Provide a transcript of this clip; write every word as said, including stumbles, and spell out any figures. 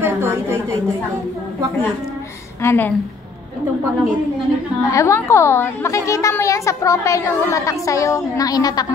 Ito, ito, ito, ito, ito. Kwaknit. Alin? Itong kwaknit. Ah, ewan ko. Makikita mo yan sa profile ng umatak sa'yo, ng inatak.